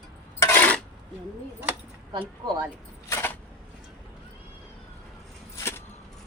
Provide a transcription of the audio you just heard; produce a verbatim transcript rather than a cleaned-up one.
ఇవన్నీ ఇలా కలుపుకోవాలి.